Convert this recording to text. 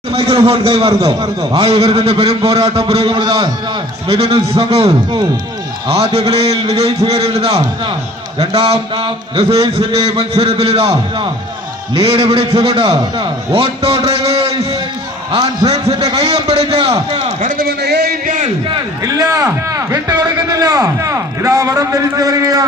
Microphone കൈമാറുന്നു. കായികത്തിന്റെ പെരും പോരാട്ടം പുരോഗമിത. സ്മിതിനും സംഘവും ആദ്യ കളിയിൽ വിജയിച്ചു കയറിയിടുന്ന രണ്ടാം ലസേഴ്സിന്റെ മത്സരത്തിലിതാ ലീഡ് പിടിച്ചുകൊണ്ട് auto drivers and ഫ്രണ്ട്സിന്റെ കയ്യും പിടിച്ച് കടന്നു വന്ന ഏഞ്ചൽ ഇല്ല, വിട്ടുകൊടുക്കുന്നില്ല. ഇതാ വടം തിരിച്ചു വരികയാണ്.